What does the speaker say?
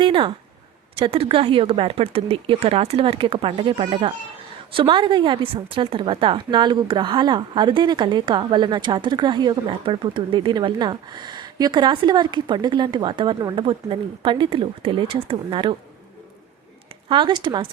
చతుర్గ్రాహి యోగం ఏర్పడుతుంది. ఈ యొక్క రాశుల వారికి ఒక పండగే పండగ. సుమారుగా 50 సంవత్సరాల తర్వాత 4 గ్రహాల అరుదైన కలయిక వలన చాతుర్గ్రాహి యోగం ఏర్పడిపోతుంది. దీనివలన ఈ యొక్క రాశుల వారికి పండుగ లాంటి వాతావరణం ఉండబోతుందని పండితులు తెలియజేస్తూ ఉన్నారు. ఆగస్టు మాసం.